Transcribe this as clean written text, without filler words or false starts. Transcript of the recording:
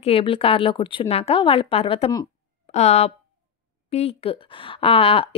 Cable కార్లో కూర్చున్నాక వాళ్ళ పర్వతం పీక్.